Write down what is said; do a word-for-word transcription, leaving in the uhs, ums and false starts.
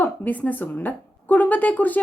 ബിസിനസ്സുമുണ്ട്. കുടുംബത്തെക്കുറിച്ച്.